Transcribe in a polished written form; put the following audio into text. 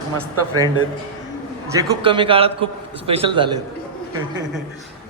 मस्त फ्रेंड आहेत, जे खूप कमी काळात खूप स्पेशल झालेत.